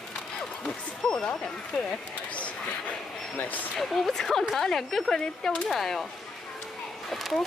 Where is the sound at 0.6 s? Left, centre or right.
Centre.